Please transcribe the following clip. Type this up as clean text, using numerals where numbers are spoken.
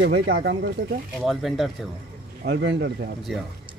भाई क्या काम करते थे? वॉल पेंटर थे वो। ऑल पेंटर थे आप? जी हाँ।